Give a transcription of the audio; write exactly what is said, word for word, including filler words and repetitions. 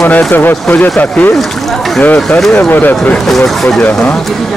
Ono je to v hospodě taky? Jo, tady je voda trošku v hospodě, aha.